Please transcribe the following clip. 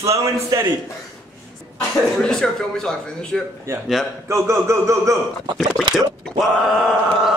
Slow and steady. We're just going to film me so I finish it? Yeah. Yep. Go, go, go, go, go. 2, 1.